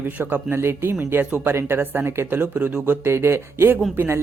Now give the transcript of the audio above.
ವಿಶ್ವಕಪ್ನಲ್ಲಿ team India super 8ರ ಸ್ಥಾನಕ್ಕೆ ತಲುಪಿರುವುದು ಗೊತ್ತೇ ಇದೆ. ಎ ಗುಂಪಿನಲ್ಲಿ.